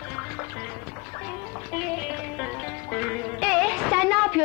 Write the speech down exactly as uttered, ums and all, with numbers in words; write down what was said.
Ee, sen ne yapıyorsun?